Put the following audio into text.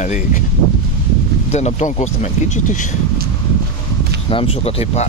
Elég. Tegnap tankoltam egy kicsit is. Nem sokat, egy pár.